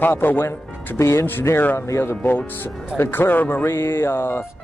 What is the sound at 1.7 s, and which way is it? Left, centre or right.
Speech, left.